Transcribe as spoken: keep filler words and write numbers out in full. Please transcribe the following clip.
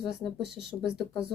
Вас напише, що бездоказово.